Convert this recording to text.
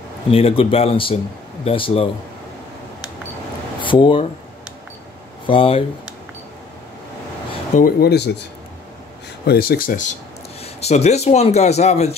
You need a good balancing. That's low. 4, 5. Oh, wait, what is it? Oh, yeah, 6S. So this one, guys, I have a